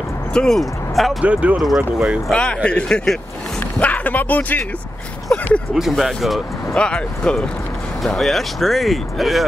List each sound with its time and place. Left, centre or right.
0.3 s speech: centre
1.2 s speech: right
2.3 s speech: centre
5.8 s speech: centre
6.8 s speech: centre
8.0 s speech: centre